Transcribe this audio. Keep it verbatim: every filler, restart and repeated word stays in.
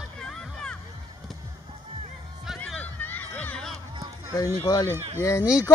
Dale, Nico, dale. Bien, Nico.